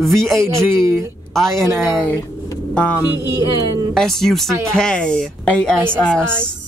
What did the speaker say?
V-A-G-I-N-A P-E-N S-U-C-K A-S-S.